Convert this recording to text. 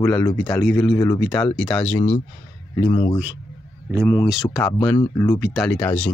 Pou l al lopital. Rive l rive lopital Etazini, li mouri. Li mouri sou kabann lopital Etazini.